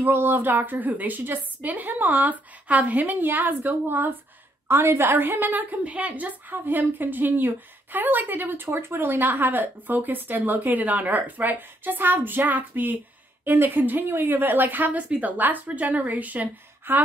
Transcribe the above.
Role of Doctor Who. They should just spin him off, have him and Yaz go off on adventure, or him and a companion, just have him continue, kind of like they did with Torchwood, only not have it focused and located on Earth, right? Just have Jack be in the continuing of it, like have this be the last regeneration, have